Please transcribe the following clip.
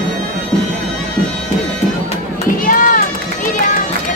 Iria, Iria.